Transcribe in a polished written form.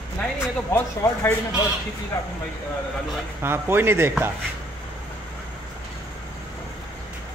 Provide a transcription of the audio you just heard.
नहीं, ये तो बहुत शॉर्ट हाइट में बहुत अच्छी चीज़ आपने भाई लालू भाई। हाँ, कोई नहीं देखता।